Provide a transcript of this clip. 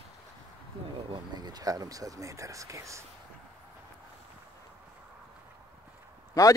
Na, van még egy 300 méter, ez kész.